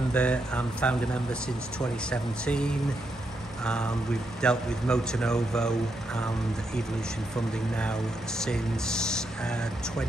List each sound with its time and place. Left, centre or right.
0.1 s speech: centre
2.0 s speech: centre
8.5 s speech: centre